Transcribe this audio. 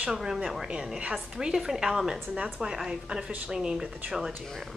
Room that we're in. It has three different elements, and that's why I've unofficially named it the Trilogy Room.